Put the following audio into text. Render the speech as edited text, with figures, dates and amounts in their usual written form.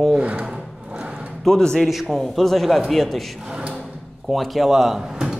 Todos eles com todas as gavetas com aquela